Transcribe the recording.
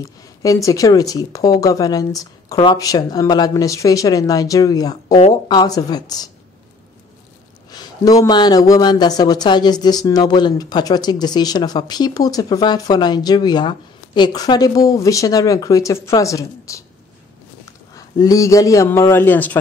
insecurity, poor governance, corruption, and maladministration in Nigeria or out of it. No man or woman that sabotages this noble and patriotic decision of our people to provide for Nigeria a credible, visionary, and creative president, legally and morally and